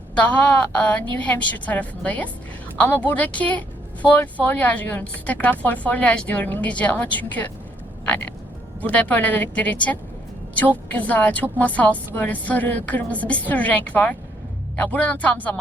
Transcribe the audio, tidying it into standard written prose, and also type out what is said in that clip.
Daha New Hampshire tarafındayız. Ama buradaki fall foliage görüntüsü, tekrar fall foliage diyorum İngilizce ama çünkü hani burada hep öyle dedikleri için çok güzel, çok masalsı, böyle sarı, kırmızı bir sürü renk var. Ya buranın tam zamanı.